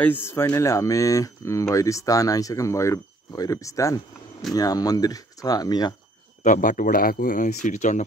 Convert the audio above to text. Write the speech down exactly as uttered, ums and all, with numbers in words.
Guys finally हामी भैरव स्थान आइसक्यौँ। भैरव भैरव स्थान यहाँ मन्दिर छ। हामी यहाँ त बाटोबाट आएको, सिँढी चढ्न।